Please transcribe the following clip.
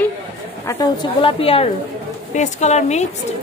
একটা হচ্ছে গোলাপি আর paste colour mixed.